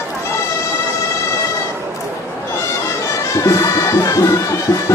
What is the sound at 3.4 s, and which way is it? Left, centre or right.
Music, left.